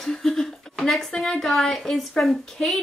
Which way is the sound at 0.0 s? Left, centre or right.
Centre.